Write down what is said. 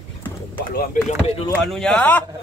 Coba lu ambil dulu anunya.